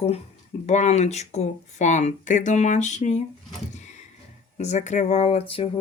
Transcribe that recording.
Баночку фанти домашньої. Закривала цього.